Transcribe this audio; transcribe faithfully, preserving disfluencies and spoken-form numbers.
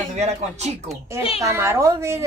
Estuviera con Chico. El camarón, fíjese.